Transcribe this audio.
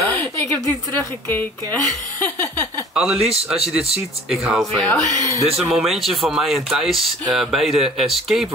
Ik heb die teruggekeken. Annelies, als je dit ziet, ik hou van jou. Dit is een momentje van mij en Thijs bij de escape